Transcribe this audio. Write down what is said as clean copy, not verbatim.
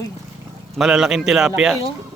Malalaking tilapia.